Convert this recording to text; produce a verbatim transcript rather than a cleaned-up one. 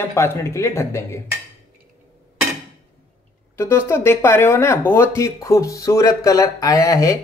हम पाँच मिनट के लिए ढक देंगे। तो दोस्तों देख पा रहे हो ना, बहुत ही खूबसूरत कलर आया है।